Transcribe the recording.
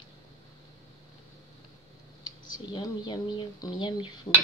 So yummy, yummy, yummy, yummy food.